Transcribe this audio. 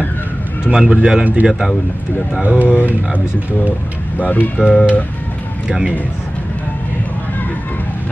Cuman berjalan 3 tahun, 3 tahun, habis itu baru ke Gamis. Gitu.